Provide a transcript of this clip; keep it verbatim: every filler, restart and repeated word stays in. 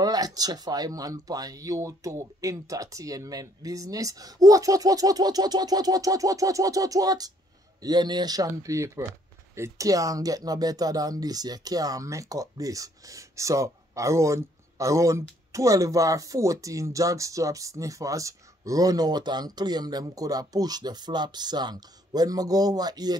Electrify man pan YouTube entertainment business. What, what, what, what, what, what, what, what, what, what, what, what, what, what, what? Yeah, nation people. It can't get no better than this. You can't make up this. So around, around twelve or fourteen jockstrap sniffers run out and claim them could have pushed the flop song. When I go over.